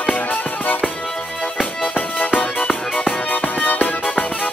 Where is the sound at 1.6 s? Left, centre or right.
Left.